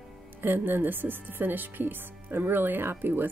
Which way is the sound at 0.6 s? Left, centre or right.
Right.